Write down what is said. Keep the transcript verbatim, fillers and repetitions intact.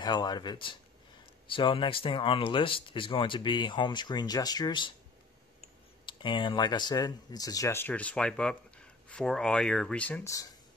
Hell out of it. So next thing on the list is going to be home screen gestures. And like I said, it's a gesture to swipe up for all your recents.